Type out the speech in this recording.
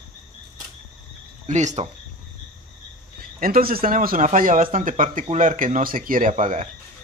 Listo. Entonces tenemos una falla bastante particular que no se quiere apagar.